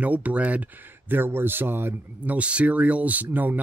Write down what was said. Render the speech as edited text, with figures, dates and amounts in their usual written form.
No bread. There was no cereals, no.